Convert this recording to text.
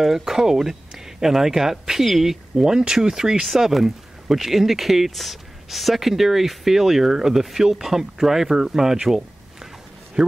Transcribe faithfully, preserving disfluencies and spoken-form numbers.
Code, and I got P one two three seven, which indicates secondary failure of the fuel pump driver module. Here.